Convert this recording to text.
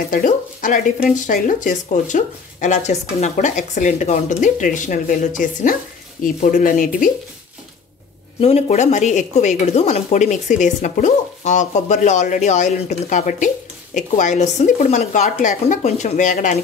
Method. అలా different స్టైల్లో చేసుకోవచ్చు. ఎలా చేసుకున్నా కూడా ఎక్సలెంట్గా ఉంటుంది. ట్రెడిషనల్ వేలో చేసిన ఈ పొడులు అనేటివి. నూనె కూడా మరీ ఎక్కువ వేయకూడదు. మనం పొడి మిక్సీ వేసినప్పుడు ఆ కొబ్బరిలో ఆల్రెడీ ఆయిల్ ఉంటుంది కాబట్టి ఎక్కువ ఆయిల్ వస్తుంది. ఇప్పుడు మనం ఘాటు లేకుండా కొంచెం వేగడానికి.